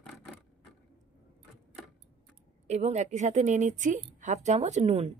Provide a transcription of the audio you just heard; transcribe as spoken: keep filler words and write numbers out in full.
এবং একই সাথে নিয়ে নিচ্ছি হাফ চামচ নুন।